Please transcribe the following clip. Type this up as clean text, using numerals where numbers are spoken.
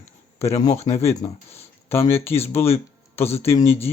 Перемог не видно. Там якісь були позитивні дії.